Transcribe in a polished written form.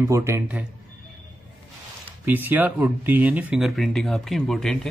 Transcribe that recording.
Important है। PCR और DNA fingerprinting आपकी इंपॉर्टेंट है।